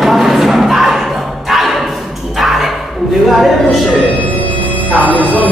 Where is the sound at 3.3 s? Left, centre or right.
Centre.